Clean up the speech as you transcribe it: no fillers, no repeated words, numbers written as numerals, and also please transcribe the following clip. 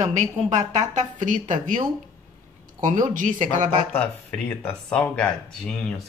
Também com batata frita, viu? Como eu disse, aquela batata frita, salgadinho.